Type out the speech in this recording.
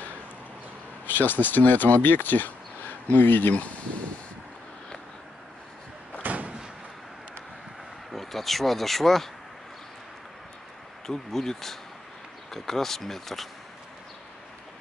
В частности, на этом объекте мы видим вот от шва до шва тут будет как раз метр.